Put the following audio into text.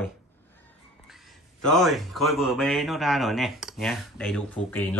Rồi Khôi vừa bê nó ra rồi nè nha, đầy đủ phụ kiện.